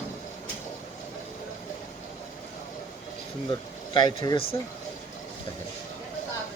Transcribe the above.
সুন্দর টাইট হয়ে গেছে, দেখেন।